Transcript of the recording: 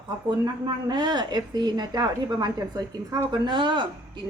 ขอบคุณนักๆ เน่อ เอฟซีนะเจ้า ตี้ป้ามันจันทร์สวยกิ๋นข้าวกั๋นเน่อ กิ๋น